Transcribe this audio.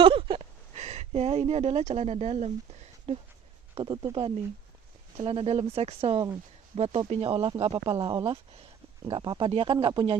Ya, ini adalah celana dalam. Duh, ketutupan nih. Celana dalam seksong. Buat topinya Olaf nggak apa-apa lah. Olaf nggak apa-apa, dia kan nggak punya.